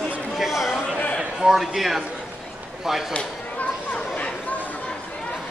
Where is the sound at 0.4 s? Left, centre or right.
Centre.